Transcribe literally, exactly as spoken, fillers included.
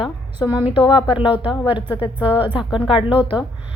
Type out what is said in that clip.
So मग मी तो वापरला होता. वरचं त्याचं झाकण काढलं होतं.